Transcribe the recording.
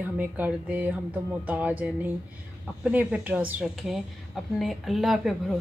हमें कर दे, हम तो मोहताज हैं। नहीं, अपने पे ट्रस्ट रखें, अपने अल्लाह पे भरोसा।